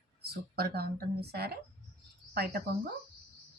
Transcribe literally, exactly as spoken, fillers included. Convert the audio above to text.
సూపర్గా ఉంటుంది శారీ. పైట కొంగు.